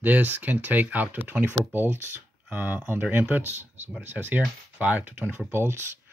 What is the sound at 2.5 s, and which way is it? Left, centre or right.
Speech, right.